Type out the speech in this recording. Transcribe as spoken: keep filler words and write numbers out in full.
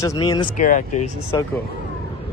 Just me and the scare actors. It's so cool.